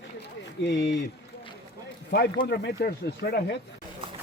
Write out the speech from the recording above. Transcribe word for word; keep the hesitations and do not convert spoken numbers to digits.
Eh, five hundred meters straight ahead.